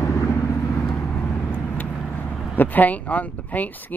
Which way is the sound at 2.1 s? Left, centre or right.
Left.